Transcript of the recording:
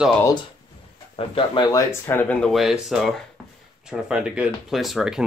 Installed. I've got my lights kind of in the way, so I'm trying to find a good place where I can